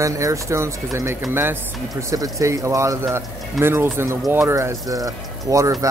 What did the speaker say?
Airstones because they make a mess. You precipitate a lot of the minerals in the water as the water